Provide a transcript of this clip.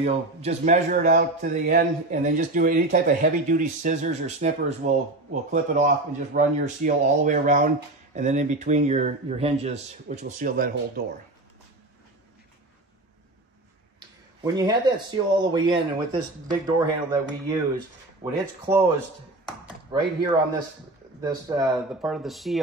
You'll just measure it out to the end and then just do any type of heavy duty scissors or snippers will clip it off and just run your seal all the way around and then in between your hinges, which will seal that whole door. When you have that seal all the way in, and with this big door handle that we use, when it's closed right here on the part of the seal,